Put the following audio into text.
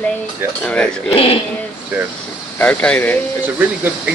Yeah. Oh, that's good. Cheers. Okay then. It's a really good.